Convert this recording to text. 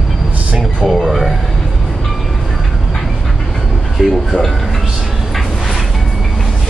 Singapore. Cable cars.